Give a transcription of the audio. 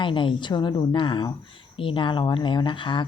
ในช่วงฤดูหนาว นี่หน้าร้อนแล้วนะคะ